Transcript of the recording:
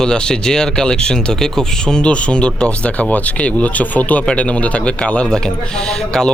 চলে আসছে JR collection থেকে। খুব সুন্দর সুন্দর টপস দেখাবো আজকে। এগুলো হচ্ছে ফতুয়া প্যাটার্নের মধ্যে থাকবে। কালার দেখেন, কালো।